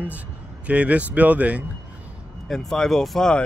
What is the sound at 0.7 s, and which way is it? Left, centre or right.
Speech, centre.